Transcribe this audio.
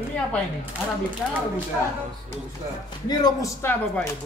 Ini apa ini? Arabica, Robusta? Ini Robusta Bapak Ibu.